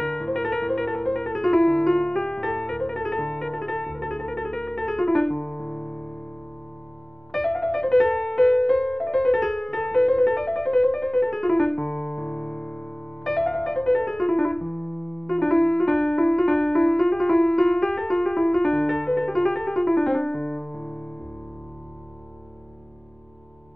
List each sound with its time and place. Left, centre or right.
0.0 s music: centre
7.3 s music: centre
13.2 s piano: centre